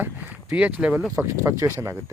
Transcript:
pH level fluctuation ಆಗುತ್ತೆ.